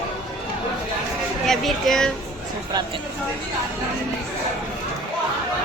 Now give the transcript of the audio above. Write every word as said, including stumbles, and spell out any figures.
எப்படி இருக்கு? சூப்பராக இருக்கு.